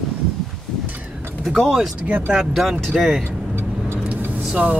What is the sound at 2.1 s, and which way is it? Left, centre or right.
Speech, right.